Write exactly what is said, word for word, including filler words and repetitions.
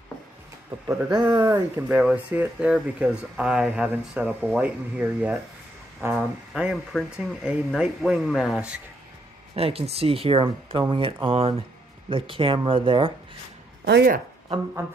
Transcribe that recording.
Ba-ba-da-da, you can barely see it there because I haven't set up a light in here yet. Um, I am printing a Nightwing mask. And you can see here I'm filming it on the camera there. Oh yeah, I'm, I'm